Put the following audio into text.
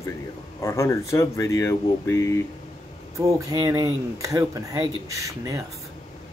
Video. Our 100 sub video will be full canning Copenhagen Schneff.